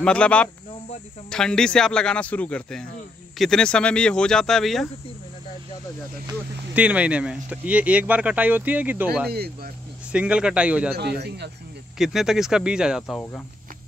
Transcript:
मतलब आप नवंबर दिसंबर ठंडी से आप लगाना शुरू करते हैं। कितने समय में ये हो जाता है भैया? 3 महीना, ज़्यादा 2 से 3 महीने में। तो ये एक बार कटाई होती है कि दो बार? नहीं, एक बार सिंगल कटाई हो जाती है। सिंगल। कितने तक इसका बीज आ जाता होगा?